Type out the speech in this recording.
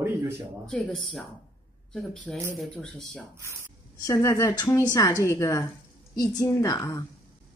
就小啊。这个小，这个便宜的就是小。现在再冲一下这个1斤的啊。